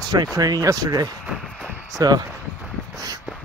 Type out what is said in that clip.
Strength training yesterday, so.